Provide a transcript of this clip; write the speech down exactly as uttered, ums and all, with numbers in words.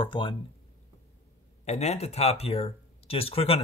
One. And then at the top here, just click on